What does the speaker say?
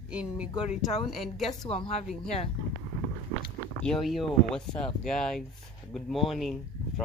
In Migori town, and guess who I'm having here? Yo, yo, what's up, guys? Good morning.